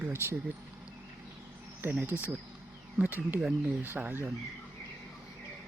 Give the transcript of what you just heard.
รือชีวิต แต่ในที่สุด เมื่อถึงเดือนเมษายน